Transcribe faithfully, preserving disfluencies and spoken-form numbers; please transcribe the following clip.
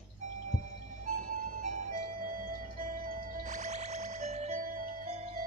(no speech)